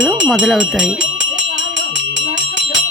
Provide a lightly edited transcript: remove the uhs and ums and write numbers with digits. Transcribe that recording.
మొదలవుతాయి.